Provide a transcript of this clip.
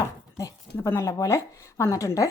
ഇതിപ്പോൾ നല്ലപോലെ വന്നിട്ടുണ്ട്.